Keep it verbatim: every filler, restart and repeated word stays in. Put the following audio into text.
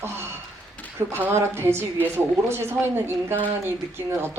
아, 그 광활한 대지 위에서 오롯이 서 있는 인간이 느끼는 어떤.